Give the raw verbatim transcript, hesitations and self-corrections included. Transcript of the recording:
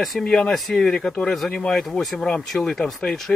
Семья на севере, которая занимает восемь рам пчелы, там стоит шесть.